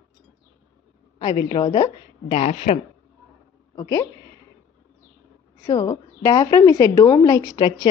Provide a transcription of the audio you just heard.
I will draw the diaphragm. Okay. So diaphragm is a dome-like structure.